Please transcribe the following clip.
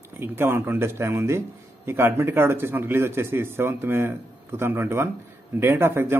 ఇంకా మనం 20 days time ఉంది. ఇక అడ్మిట్ కార్డు వచ్చేసి మనకి రిలీజ్ వచ్చేసి 7th May 2021. Date of exam.